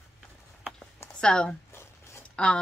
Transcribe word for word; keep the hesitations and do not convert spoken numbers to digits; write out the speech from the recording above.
So, um,